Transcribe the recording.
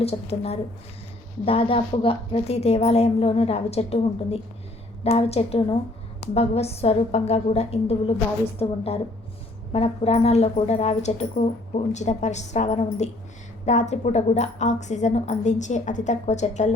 చెప్తున్నారు. దాదాపుగా ప్రతి దేవాలయంలోనూ రావి చెట్టు ఉంటుంది. రావి చెట్టును భగవత్ స్వరూపంగా కూడా హిందువులు భావిస్తూ ఉంటారు. మన పురాణాల్లో కూడా రావి చెట్టుకు ఉంచిన ప్రస్తావన ఉంది. రాత్రిపూట కూడా ఆక్సిజన్ అందించే అతి తక్కువ చెట్లలో.